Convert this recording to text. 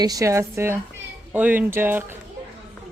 Eşyası, oyuncak.